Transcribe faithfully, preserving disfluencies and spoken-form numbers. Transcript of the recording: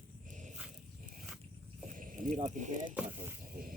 อันนี้เราถึงแค่